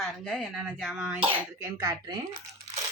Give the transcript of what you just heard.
பாருங்கள், என்னென்ன ஜாமான் வாங்கிட்டு வந்திருக்கேன்னு காட்டுறேன்.